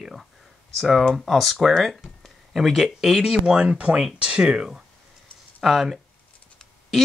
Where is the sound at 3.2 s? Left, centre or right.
Centre.